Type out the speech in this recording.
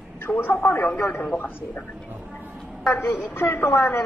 좋은 성과로 연결된 것 같습니다. 까지 이틀 동안에는.